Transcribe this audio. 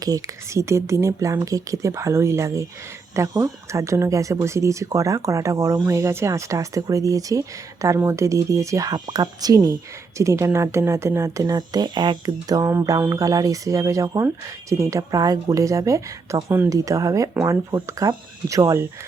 Cake. শীতের দিনে plum cake খেতে ভালোই লাগে। দেখো, তার জন্য গ্যাসে বসিয়ে দিয়েছি কড়া। কড়াটা গরম হয়ে গেছে, আঁচটা আস্তে করে দিয়েছি। তার মধ্যে দিয়ে দিয়েছি হাফ কাপ চিনি। চিনিটা নাড়তে নাড়তে নাড়তে নাড়তে একদম ব্রাউন কালার এসে যাবে। যখন চিনিটা প্রায় গলে যাবে তখন দিতে হবে 1/4 কাপ জল।